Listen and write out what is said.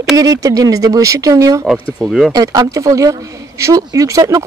İleri ittirdiğimizde bu ışık yanıyor. Aktif oluyor. Evet, aktif oluyor. Şu yükseltme